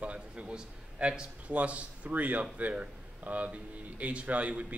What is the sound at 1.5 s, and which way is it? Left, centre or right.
Speech, right.